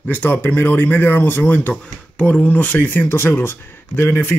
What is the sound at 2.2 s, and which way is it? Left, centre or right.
Speech, left.